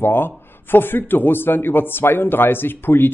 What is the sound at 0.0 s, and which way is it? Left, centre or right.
A man's voice, left.